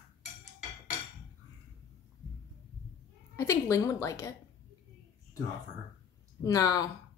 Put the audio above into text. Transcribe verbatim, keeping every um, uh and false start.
I think Ling would like it. Too hot for her. No.